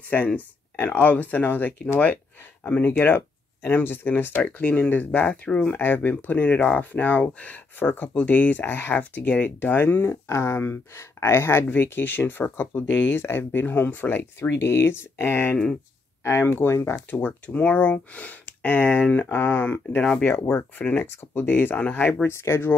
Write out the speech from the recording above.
Sense. And all of a sudden I was like, you know what? I'm going to get up and I'm just going to start cleaning this bathroom. I have been putting it off now for a couple days. I have to get it done. I had vacation for a couple days. I've been home for like 3 days and I'm going back to work tomorrow. And then I'll be at work for the next couple of days on a hybrid schedule.